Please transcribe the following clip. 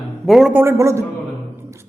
বড় বড় প্রবলেম বলো।